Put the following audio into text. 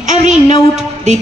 Every note they